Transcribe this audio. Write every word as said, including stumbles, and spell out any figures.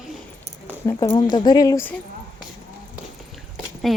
નકર રૂમ તો ભરેલું છે. અહીંયા.